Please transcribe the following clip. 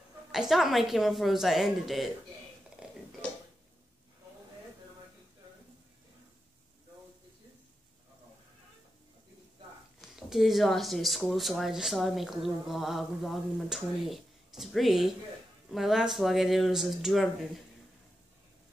I thought my camera froze, I ended it. Today's the last day of school, so I just thought I'd make a little vlog, vlog number 23. My last vlog I did was with Jordan.